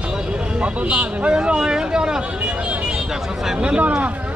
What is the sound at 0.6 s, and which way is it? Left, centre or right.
Speech, right.